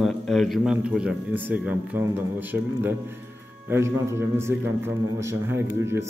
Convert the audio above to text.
Ercüment Hocam Instagram kanalından ulaşabilirler. Ercüment Hocam Instagram kanalına ulaşan herkese ücretsiz.